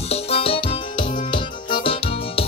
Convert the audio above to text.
(no speech)